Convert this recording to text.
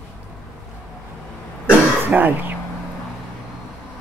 Gonzalo.